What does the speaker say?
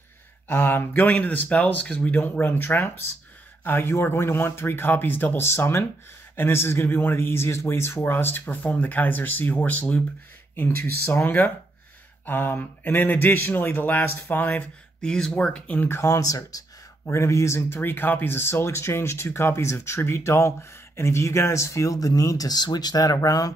Going into the spells, because we don't run traps, you are going to want 3 copies Double Summon, and this is going to be one of the easiest ways for us to perform the Kaiser Seahorse loop into Sanga. And then additionally, the last 5, these work in concert. We're going to be using 3 copies of Soul Exchange, 2 copies of Tribute Doll, and if you guys feel the need to switch that around,